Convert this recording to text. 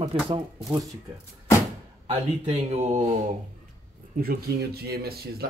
Uma pensão rústica. Ali tem um joguinho de MSX.